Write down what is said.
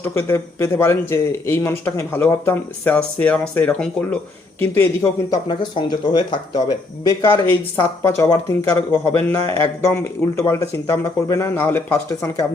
পেতে পারেন যে এই মানুষটাকে আমি ভালো ভাবতাম, সে আমার সাথে এরকম করলো। কিন্তু এদিকেও কিন্তু আপনাকে সংযত হয়ে থাকতে হবে। বেকার এই 7-5 ওভার থিঙ্কার হবেন না, একদম উল্টোপাল্টা চিন্তা ভাবনা করবে না, নাহলে ফ্রাস্ট্রেশনকে আপনি।